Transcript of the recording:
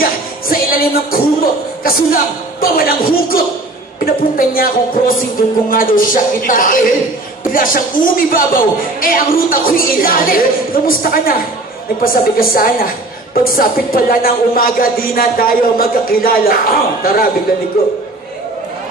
Sa ilalim ng kumot, kaso lang, bawal ang hugot. Pinapunta niya akong crossing, doon ko nga daw siya kitain. Bigla siyang umibabaw, eh ang ruta ko'y ilalim. Kamusta ka na? Nagpasabi ka sana. Pagsapit pala ng umaga, di na tayo magkakilala. Ah, tara, bigla liko.